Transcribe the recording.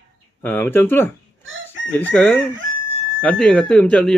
Ha, macam itulah. Jadi sekarang ada yang kata macam.